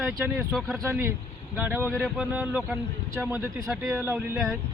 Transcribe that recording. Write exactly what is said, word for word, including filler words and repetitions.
ह्याच्याने स्वखर्चाने गाड्या वगैरे पण लोकांच्या मदतीसाठी लावलेल्या आहेत.